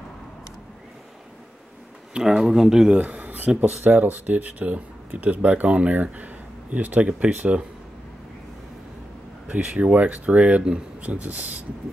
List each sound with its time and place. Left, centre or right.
2.1 s speech: centre
2.9 s speech: right
9.5 s speech: right